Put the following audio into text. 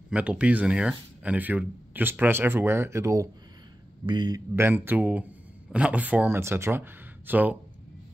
Metal piece in here, and if you just press everywhere, it'll be bent to another form, etc. So.